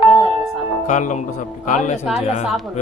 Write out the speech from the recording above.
கேழ்வரகு சாப்பிட்டேன். காலைல மட்டும் சாப்பிட்டு, காலைல செஞ்சியா? சாப்பிடணும்.